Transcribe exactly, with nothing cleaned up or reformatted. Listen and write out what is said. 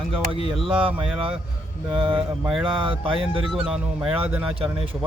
ಅಂಗವಾಗಿ ಎಲ್ಲ ಮಹಿಳಾ ಆ, ಮಹಿಳಾ ತಾಯಂದಿರಿಗೂ ನಾನು ಮಹಿಳಾ ದಿನಾಚರಣೆ ಶುಭ.